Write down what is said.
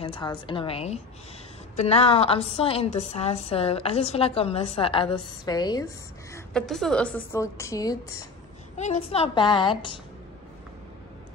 Penthouse in a way. But now I'm so indecisive. I just feel like I miss that other space. But this is also still cute. I mean, it's not bad.